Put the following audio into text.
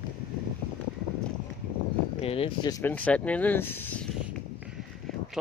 And it's just been sitting in this.